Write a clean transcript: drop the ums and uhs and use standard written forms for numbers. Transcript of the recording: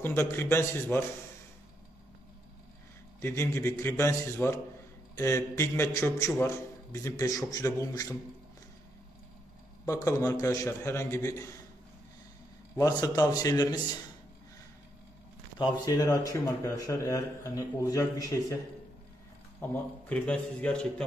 Bunda Kribensis var. Dediğim gibi Kribensis var. Pigmet çöpçü var. Bizim pet shopçuda bulmuştum. Bakalım arkadaşlar, herhangi bir varsa tavsiyeleriniz. Tavsiyeleri açıyorum arkadaşlar. Eğer hani olacak bir şeyse. Ama Kribensis gerçekten.